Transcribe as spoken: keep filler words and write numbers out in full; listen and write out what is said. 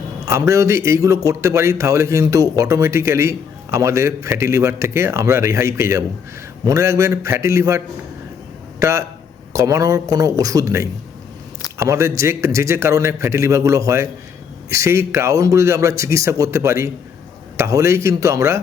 আমরা যদি এইগুলো করতে পারি, তাহলে কিন্তু অটোমেটিক্যালি আমাদের ফ্যাটি লিভার থেকে আমরা রেহাই পেয়ে যাব। মনে রাখবেন, ফ্যাটি লিভারটা কমানোর কোনো ওষুধ নেই। আমাদের যে যে যে কারণে ফ্যাটি লিভারগুলো হয়, সেই কারণগুলো যদি আমরা চিকিৎসা করতে পারি, তাহলেই কিন্তু আমরা।